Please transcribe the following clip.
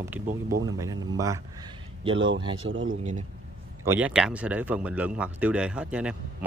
0944 57 553, Zalo hai số đó luôn nha anh em. Còn giá cả mình sẽ để phần bình luận hoặc tiêu đề hết nha anh em.